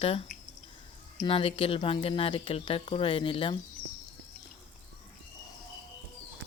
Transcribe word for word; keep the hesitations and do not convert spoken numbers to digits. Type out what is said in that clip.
নারিকেল ভাঙে নারিকেলটা কুড়াই নিলাম।